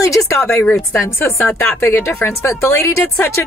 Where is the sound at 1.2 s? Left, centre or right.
Left.